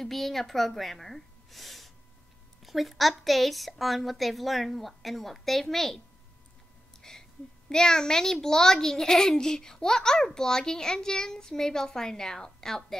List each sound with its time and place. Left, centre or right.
0.0 s a woman's voice: centre
7.0 s a sound: centre
7.7 s a child's voice: centre